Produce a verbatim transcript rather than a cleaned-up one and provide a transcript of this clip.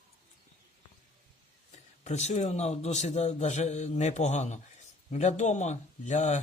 Працює вона досить даже непогано. Для дома, для.